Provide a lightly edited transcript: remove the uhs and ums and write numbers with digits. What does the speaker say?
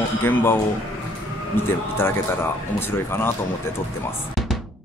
現場を見ていただけたら面白いかなと思って撮ってます。